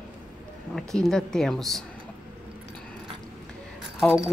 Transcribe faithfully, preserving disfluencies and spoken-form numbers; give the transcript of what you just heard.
Aqui ainda temos alguns.